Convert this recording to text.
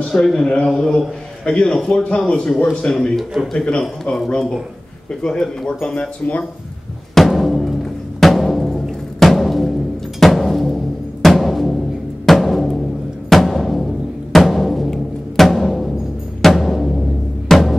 Straightening it out a little. Again, a floor tom was your worst enemy for picking up rumble. But go ahead and work on that some more.